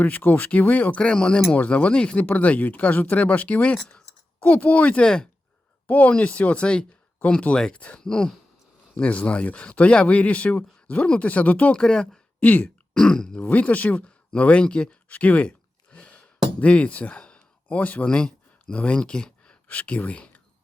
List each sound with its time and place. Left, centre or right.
0.0 s speech: left
12.4 s speech: left
12.9 s a sound: centre
13.5 s speech: left